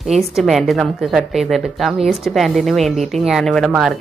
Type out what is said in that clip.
Waste band നമുക്ക് cut ചെയ്തെടുക്കാം. Waste ബാൻഡിന് വേണ്ടിയിട്ട് ഞാനിവിടെ മാർക്ക്